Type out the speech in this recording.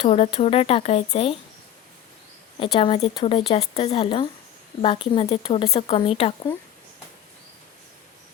थोडं थोडं टाकायचं आहे. याच्यामध्ये थोडं जास्त झालं, बाकीमध्ये थोडंसं कमी टाकू.